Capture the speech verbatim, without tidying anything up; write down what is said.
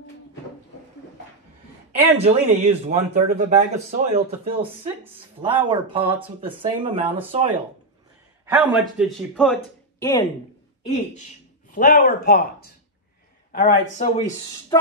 Angelina used one third of a bag of soil to fill six flower pots with the same amount of soil. How much did she put in each flower pot? All right, so we start.